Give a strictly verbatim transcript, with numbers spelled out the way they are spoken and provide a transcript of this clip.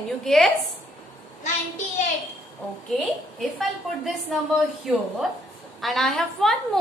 You guess? ninety-eight. Okay, if I'll put this number here and I have one more.